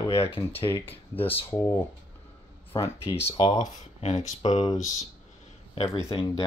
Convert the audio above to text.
That way I can take this whole front piece off and expose everything down.